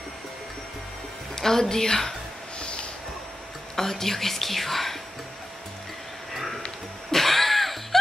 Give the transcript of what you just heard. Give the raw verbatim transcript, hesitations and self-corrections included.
Oddio. Oddio, che schifo.